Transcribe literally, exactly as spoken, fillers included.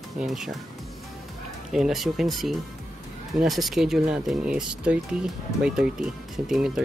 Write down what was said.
Ayan siya. And as you can see, yung nasa schedule natin is thirty by thirty centimeters.